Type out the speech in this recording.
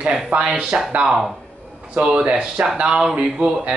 Can find shutdown. So there's shutdown, reboot, and